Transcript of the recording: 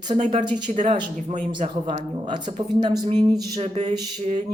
Co najbardziej cię drażni w moim zachowaniu, a co powinnam zmienić, żebyś nie